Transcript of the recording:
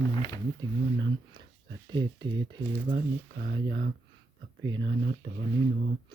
Samitiṃ vanaṃ. Saṭṭhete devanikāyā sabbe nānattavaṇṇino,